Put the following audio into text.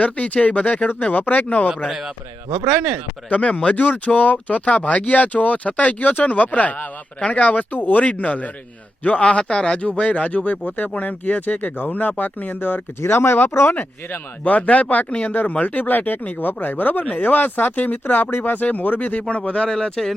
ધરતી છે એ બધા ખેડૂતને વપરાય કે ન વપરાય? વપરાય. વપરાય ને? વપરાય. તમે મજૂર છો, ચોથા ભાગ્યા છો, છતાંય કયો છો ને વપરાય? હા, વપરાય. કારણ કે આ વસ્તુ ઓરિજિનલ છે. Original. જો આ હતા રાજુભાઈ. રાજુભાઈ પોતે પણ એમ કહે છે કે ઘઉંના પાકની અંદર કે જીરામાંય વાપરો ને, જીરામાં. બધાય પાકની અંદર મલ્ટીપ્લાય ટેકનિક વપરાય, બરોબર ને? એવા સાથી મિત્ર આપણી પાસે મોરબીથી પણ પધારેલા છે.